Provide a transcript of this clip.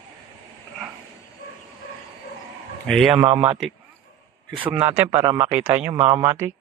Ayan mga kamatik. Susum natin para makita nyo mga kamatik.